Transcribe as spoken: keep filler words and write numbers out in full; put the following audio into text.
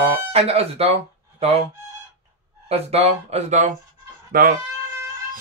按到二指哆哆，二指哆，二指哆哆。